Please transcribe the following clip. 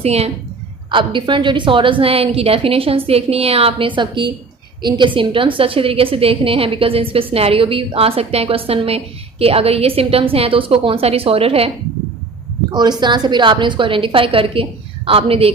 हैं। अब डिफरेंट जो डिसऑर्डर्स हैं इनकी डेफिनेशंस देखनी है आपने सबकी, इनके सिम्टम्स अच्छे तरीके से देखने हैं, because इस पर सिनेरियो भी आ सकते हैं क्वेश्चन में कि अगर ये सिम्टम्स हैं तो उसको कौन सा डिसऑर्डर है, और इस तरह से फिर आपने इसको आइडेंटिफाई करके आपने देख।